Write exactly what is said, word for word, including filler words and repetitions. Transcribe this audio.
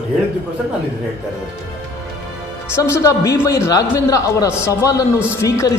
ಹೇಳಿದ್ದಕ್ಕೋಸ್ಕರ ನಾನು ಇದನ್ನ ಹೇಳ್ತಾ ಇರೋದು ಅಷ್ಟೇ. ಸಂಸದ ಬಿವೈ ರಾಘವೇಂದ್ರ ಅವರ ಸವಾಲನ್ನು ಸ್ವೀಕರಿಸಿ.